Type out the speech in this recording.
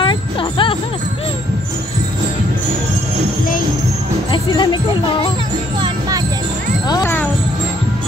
Ay, sila Nicolo. Oh, out.